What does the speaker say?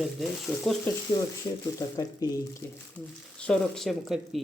Дешево. Косточки вообще тут копейки. 47 копійок.